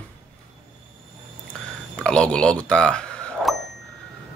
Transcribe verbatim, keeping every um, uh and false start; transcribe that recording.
Pra logo logo tá.